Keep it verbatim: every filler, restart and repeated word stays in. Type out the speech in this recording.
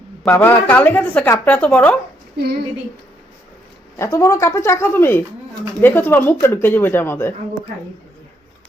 বাবা কালে গেছে কাপটা এত বড়, দিদি। এত বড় কাপে চা খাও তুমি? দেখো তোমার মুখটা ঢুকে যাবে এটা আমাদের। আঙ্গো খাই।